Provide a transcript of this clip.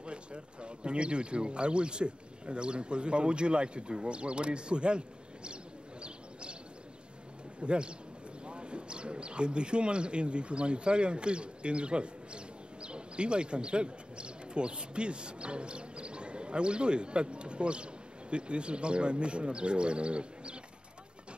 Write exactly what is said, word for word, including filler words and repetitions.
And you do too. I will see. And I will in position What would you like to do? What, what, what is... To help. To help. In the human, in the humanitarian field, in the first. If I can help towards peace, I will do it. But of course, this is not my mission at this time.